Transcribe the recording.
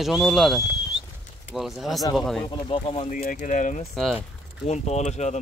Jonivorlarni. Xudo xohlasa havas qilib boqadigan. Qo'y qilib boqaman degan akalarimiz 10 ta olishadi.